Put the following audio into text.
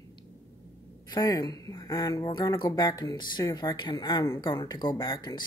Fame. And we're going to go back and see if I can, I'm going to go back and